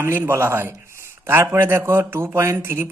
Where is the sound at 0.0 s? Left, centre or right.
Right.